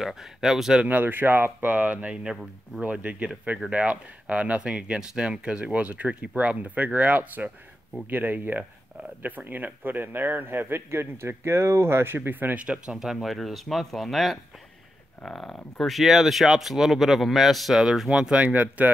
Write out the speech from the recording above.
So that was at another shop, and they never really did get it figured out. Nothing against them, because it was a tricky problem to figure out. So we'll get a different unit put in there and have it good to go. Should be finished up sometime later this month on that. Of course, yeah, the shop's a little bit of a mess. There's one thing that